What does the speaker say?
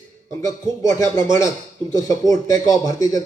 आमकां खूब मोठ्या प्रमाणात तुमचो सपोर्ट, तेंको भारतीय जनता.